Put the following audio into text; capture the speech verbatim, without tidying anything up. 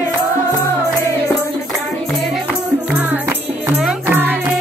ओ, ओ निशानी मेरे गुरुआं दी। ओ काले।